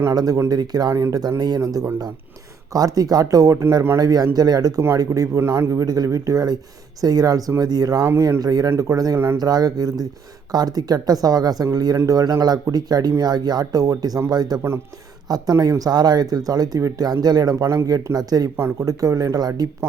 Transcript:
நடந்து கொண்டிருக்கிறான் என்று தன்னையே நொந்து கொண்டான். கார்த்திக் ஆட்டோ ஓட்டுநர், மனைவி அஞ்சலை அடுக்குமாடி குடியிருப்பு 4 வீடுகள் வீட்டு வேலை செய்கிறாள் சுமதி. ராமு என்ற 2 குழந்தைகள் நன்றாக இருந்து கார்த்திக் கெட்ட சவகாசங்கள் 2 வருடங்களாக குடிக்க அடிமையாகி ஆட்டோ ஓட்டி சம்பாதித்த பணம் அத்தனையும் சாராயத்தில் தொலைத்துவிட்டு அஞ்சலியிடம் பணம் கேட்டு நச்சரிப்பான். கொடுக்கவில்லை என்றால் அடிப்பான்.